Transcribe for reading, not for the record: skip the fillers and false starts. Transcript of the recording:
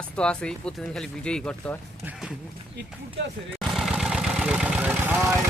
তো আছেই, প্রতিদিন খালি ভিডিওই করতে হয়।